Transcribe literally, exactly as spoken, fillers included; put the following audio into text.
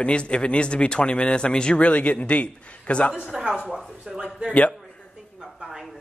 It needs, if it needs to be twenty minutes, that means you're really getting deep. 'Cause I, Well, this is a house walkthrough, so like they're Yep. they're thinking about buying this.